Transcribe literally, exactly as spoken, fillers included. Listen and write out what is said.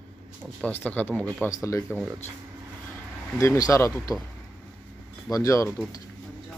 और पास्ता ख़त्म हो गया, पास्ता लेके आऊँगा आज। Dimmi Sara tutto. Buongiorno a tutti.